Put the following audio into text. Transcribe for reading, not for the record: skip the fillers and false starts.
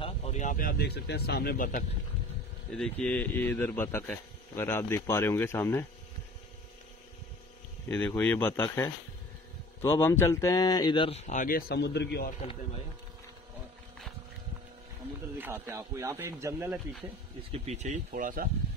और यहाँ पे आप देख सकते हैं सामने बतख, ये देखिए ये इधर बतख है, अगर आप देख पा रहे होंगे सामने, ये देखो ये बतख है। तो अब हम चलते हैं इधर आगे समुद्र की ओर चलते हैं भाई, और समुद्र दिखाते हैं आपको। यहाँ पे एक जंगल है पीछे, इसके पीछे ही थोड़ा सा।